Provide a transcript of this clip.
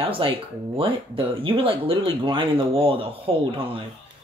I was like, what the? You were like literally grinding the wall the whole time.